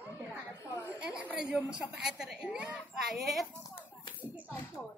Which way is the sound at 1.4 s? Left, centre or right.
Centre.